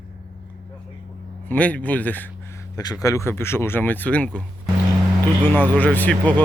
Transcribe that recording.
Мить будеш. Так що Калюха пішов вже мить свинку. Тут у нас вже всі.